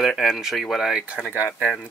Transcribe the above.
And show you what I kind of got and